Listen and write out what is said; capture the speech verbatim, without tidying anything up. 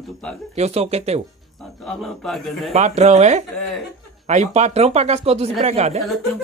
Tu paga? Eu sou o que teu? Alan paga, né? Patrão, é? É. Aí o patrão paga as contas dos empregados, é? Ela tem um.